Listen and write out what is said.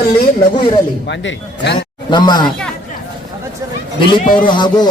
ನಗು ಇರಲಿ. ನಮ್ಮ ದಿಲೀಪ್ ಅವರು ಹಾಗೂ.